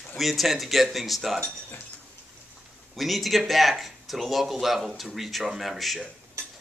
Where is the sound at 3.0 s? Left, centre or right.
Centre.